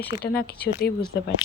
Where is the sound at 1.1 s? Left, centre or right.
Left.